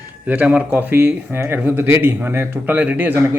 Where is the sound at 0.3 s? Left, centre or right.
Centre.